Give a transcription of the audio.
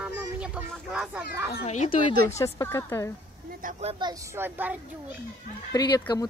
Мама мне помогла забраться. Ага, иду, иду, сейчас покатаю. На такой большой бордюр. Привет кому.